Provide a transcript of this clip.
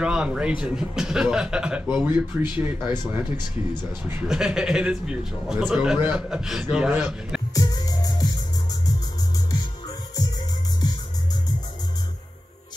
Strong, raging. Well, we appreciate Icelantic Skis, that's for sure. It is mutual. Let's go rip. Let's go rip.